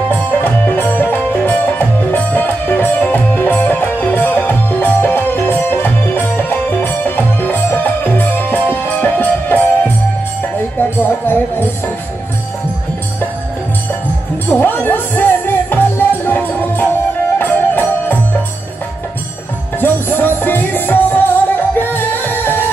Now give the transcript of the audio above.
लड़का कहता है खुशी घर से निकललू जब सजी सवार के।